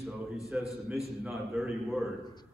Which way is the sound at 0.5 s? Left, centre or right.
Centre.